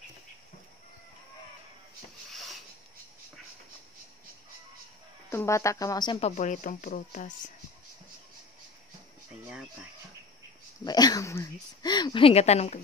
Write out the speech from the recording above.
Itong bata ka, mao paboritong prutas? Bayabas. Bayabas. Muling gatanom ka.